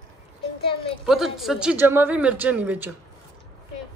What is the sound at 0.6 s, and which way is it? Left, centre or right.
Speech, centre.